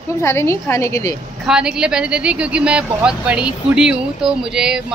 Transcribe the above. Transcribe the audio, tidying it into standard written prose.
खूब सारे नहीं, खाने के लिए। खाने के लिए पैसे दे दिए क्योंकि मैं बहुत बड़ी फूडी हूँ, तो मुझे।